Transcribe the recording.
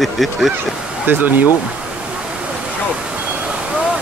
This is new.